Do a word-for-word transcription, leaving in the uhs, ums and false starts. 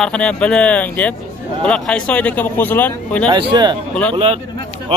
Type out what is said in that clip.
Narxini ham biling deb. Bular qaysi oydagi bu qo'zilar, qo'ylar? Qaysi? Bular Bular.